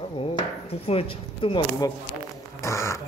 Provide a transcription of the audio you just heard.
부품에 잔뜩 막.